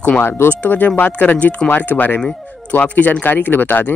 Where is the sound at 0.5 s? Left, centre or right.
Left.